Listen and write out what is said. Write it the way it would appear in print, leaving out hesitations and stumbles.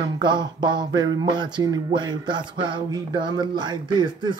Golf ball very much anyway. That's how he done it like this. This.